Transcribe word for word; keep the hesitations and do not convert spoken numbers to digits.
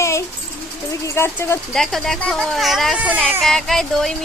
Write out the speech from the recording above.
তুমি কি করছো গো? দেখো দেখো, এরা এখন একা একাই দই।